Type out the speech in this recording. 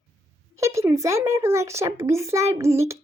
Hepinize merhaba arkadaşlar. Bugün sizlerle birlikte.